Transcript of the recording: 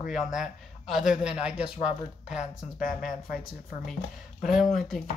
Agree on that. Other than, I guess, Robert Pattinson's Batman fights it for me. But I don't think